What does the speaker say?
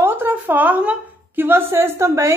Outra forma que vocês também